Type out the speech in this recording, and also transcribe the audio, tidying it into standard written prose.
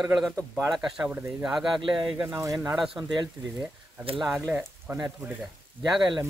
ಗಳಿಗಂತೂ ಭಾಳ ಕಷ್ಟ ಆಗ್ಬಿಟ್ಟಿದೆ. ಈಗ ಆಗಾಗಲೇ ಈಗ ನಾವು ಏನು ನಾಡಹಸು ಅಂತ ಹೇಳ್ತಿದ್ದೀವಿ, ಅದೆಲ್ಲ ಆಗಲೇ ಕೊನೆ ಹತ್ಬಿಟ್ಟಿದೆ. ಜಾಗ ಇಲ್ಲ.